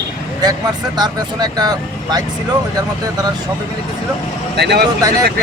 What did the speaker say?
Break মারছে, তার পেছনে একটা বাইক ছিল, ওইটার মধ্যে তারা সব ফ্যামিলিতে ছিল, কিন্তু তাই।